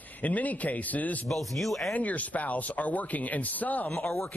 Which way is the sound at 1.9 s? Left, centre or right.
Left.